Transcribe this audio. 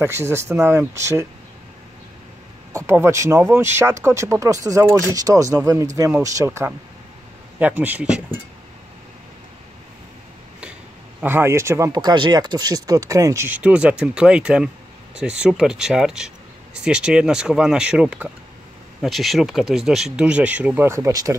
Tak się zastanawiam, czy kupować nową siatkę, czy po prostu założyć to z nowymi dwiema uszczelkami. Jak myślicie? Aha, jeszcze wam pokażę, jak to wszystko odkręcić. Tu za tym plate'em, co jest supercharge, jest jeszcze jedna schowana śrubka. Znaczy śrubka, to jest dosyć duża śruba, chyba 14.